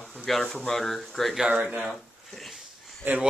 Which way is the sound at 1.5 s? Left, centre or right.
Right.